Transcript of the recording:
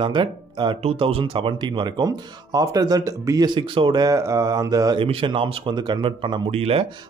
2017 வரைக்கும். After that BS6ஓட அந்த emission நார்ம்ஸ்க்கு வந்து கன்வெர்ட் பண்ண முடியல.